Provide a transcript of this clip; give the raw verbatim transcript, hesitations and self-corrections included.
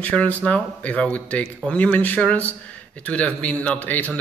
Insurance now. If I would take Omnium Insurance, it would have been not eight hundred.